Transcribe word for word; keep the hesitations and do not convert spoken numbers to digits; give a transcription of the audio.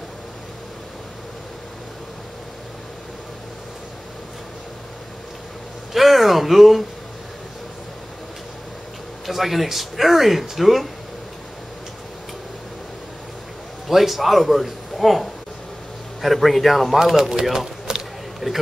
Damn, dude. It's like an experience, dude. Blake's Lotto Burger is bomb. Had to bring it down on my level, yo. Had to